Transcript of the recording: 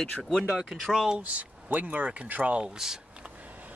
Electric window controls, wing mirror controls.